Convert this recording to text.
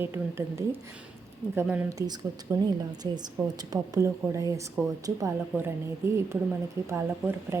ఉంటుంది. ఇంకా మనం తీసుకొచ్చుకొని ఇలా చేసుకోవచ్చు. పప్పులో కూడా వేసుకోవచ్చు పాలకూర అనేది. ఇప్పుడు మనకి పాలకూర ఫ్రై.